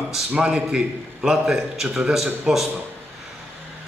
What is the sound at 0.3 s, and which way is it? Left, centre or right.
Speech, right.